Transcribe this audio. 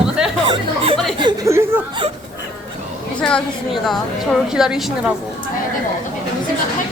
고생하셨습니다. 저를 기다리시느라고.